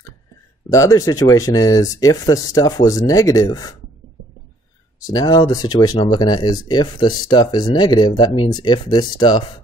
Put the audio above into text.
The other situation is if the stuff was negative. So now the situation I'm looking at is if the stuff is negative, that means if this stuff